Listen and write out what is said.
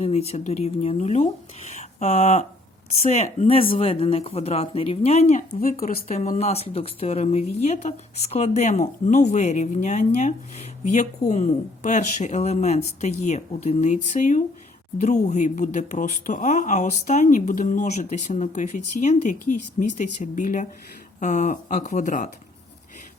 Одиниця дорівнює нулю. Це незведене квадратне рівняння. Використаємо наслідок з теореми Вієта, складемо нове рівняння, в якому перший елемент стає одиницею, другий буде просто а, а останній буде множитися на коефіцієнт, який міститься біля а квадрат.